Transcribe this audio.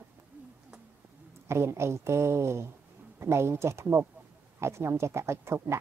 រៀនអីទេប្តីចេះធ្មប់ហើយខ្ញុំចេះតែអុជធូបដាក់។